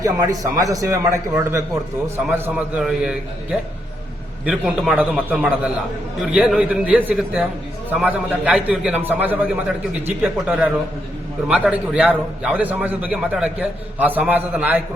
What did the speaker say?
ಮಾಡಿ ಸಮಾಜ ಸೇವೆ ಮಾಡಕ್ಕೆ ಹೊರಡಬೇಕು ಹೊರತು ಸಮಾಜಕ್ಕೆ ಬಿರುಕುಂಟು ಮಾಡೋದು ಮತ್ತೊಂದು ಮಾಡೋದಲ್ಲ. ಇವ್ರಿಗೇನು ಇದರಿಂದ ಏನ್ ಸಿಗುತ್ತೆ? ಸಮಾಜ ಮಾತಾಡಕ್ಕೆ ಆಯ್ತು, ಇವ್ರಿಗೆ ನಮ್ಮ ಸಮಾಜ ಬಗ್ಗೆ ಮಾತಾಡಕ್ಕೆ ಇವ್ರಿಗೆ GPA ಕೊಟ್ಟವ್ರು ಯಾರು? ಇವ್ರು ಮಾತಾಡಕ್ಕೆ ಇವ್ರು ಯಾರು? ಯಾವುದೇ ಸಮಾಜದ ಬಗ್ಗೆ ಮಾತಾಡಕ್ಕೆ ಆ ಸಮಾಜದ ನಾಯಕರು.